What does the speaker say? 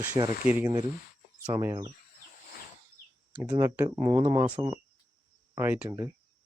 കൃഷി ഇറക്കിയിരിക്കുന്നൊരു സമയമാണ്. ഇത് നട്ട് 3 മാസം ആയിട്ടുണ്ട്.